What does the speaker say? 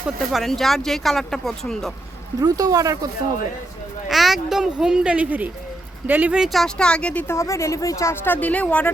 করতে পারেন, যার যেই কালারটা পছন্দ দ্রুত অর্ডার করতে হবে। একদম home delivery. Delivery চার্জটা আগে দিতে হবে, ডেলিভারি চার্জটা দিলে অর্ডার।